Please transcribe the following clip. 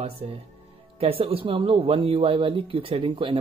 है। कैसे उसमें हम लोग वन UI वाली क्विक सेटिंग को।